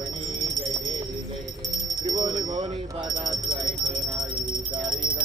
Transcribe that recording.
जय देवी जय त्रिभुवनी भवानी पाता.